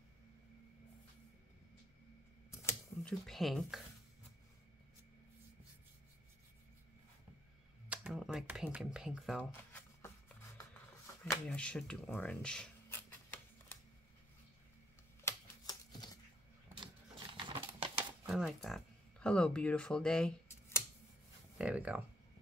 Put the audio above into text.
We'll do pink. I don't like pink and pink though. Maybe I should do orange. I like that. Hello, beautiful day. There we go.